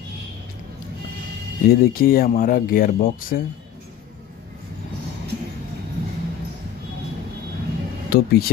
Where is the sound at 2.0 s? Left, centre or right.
Left.